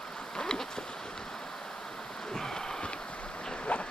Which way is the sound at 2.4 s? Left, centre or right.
Centre.